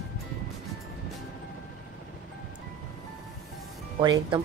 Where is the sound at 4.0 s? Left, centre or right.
Centre.